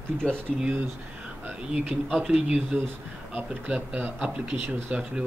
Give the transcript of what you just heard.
Visual Studios. You can actually use those particular applications to actually.